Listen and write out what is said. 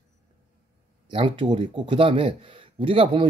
양쪽으로 있고, 그 다음에 우리가 보면